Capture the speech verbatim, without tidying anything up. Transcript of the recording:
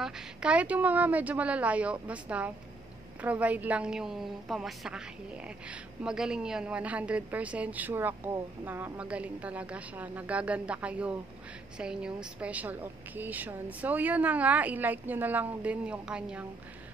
Kahit yung mga medyo malalayo, basta provide lang yung pamasahe. Magaling yun, one hundred percent sure ako na magaling talaga siya. Nagaganda kayo sa inyong special occasion. So, yun na nga, i-like nyo na lang din yung kanyang